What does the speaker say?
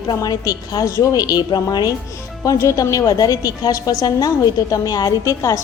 પ્રમાણે તીખાશ જોવે એ પ્રમાણે. પણ જો તમને વધારે તીખાશ પસંદ ના હોય તો તમે આ રીતે.